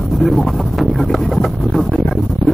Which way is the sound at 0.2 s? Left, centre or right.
Centre.